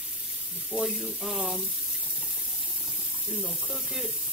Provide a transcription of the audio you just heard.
Before you, you know, cook it.